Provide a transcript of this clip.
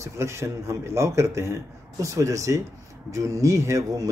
Dorsiflexion हम allow करते हैं, उस वजह से जो नी है वो।